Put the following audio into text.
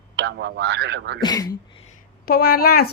จังว่าว่า เพราะว่าล่า